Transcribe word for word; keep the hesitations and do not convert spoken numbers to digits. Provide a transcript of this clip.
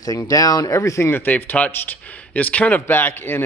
Thing down. Everything that they've touched is kind of back in.